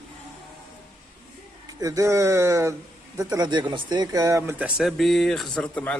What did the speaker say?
درت la diagnostic، عملت حسابي، خسرت مع.